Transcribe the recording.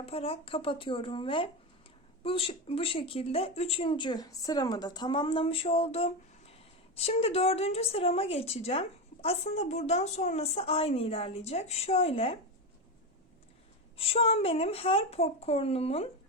Yaparak kapatıyorum ve bu şekilde üçüncü sıramı da tamamlamış oldum. Şimdi dördüncü sırama geçeceğim. Aslında buradan sonrası aynı ilerleyecek. Şöyle. Şu an benim her popcornumun